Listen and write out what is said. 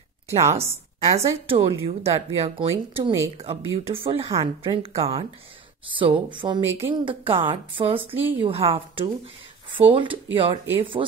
Class, as I told you that we are going to make a beautiful handprint card. So for making the card, firstly you have to fold your A4